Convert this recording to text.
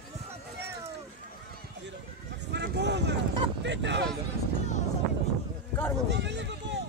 Carlos!